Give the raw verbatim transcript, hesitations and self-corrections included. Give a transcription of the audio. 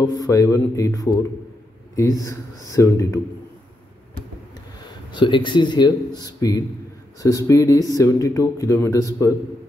Of five one eight four is seventy-two. So x is here speed. So speed is seventy-two kilometers per.